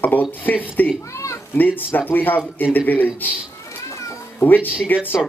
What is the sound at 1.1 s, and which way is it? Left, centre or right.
Speech, left.